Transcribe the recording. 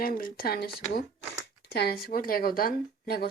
Bir tanesi bu. Bir tanesi bu Lego'dan. Lego.